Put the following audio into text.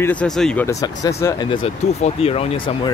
Predecessor, you got the successor, and there's a 240 around here somewhere.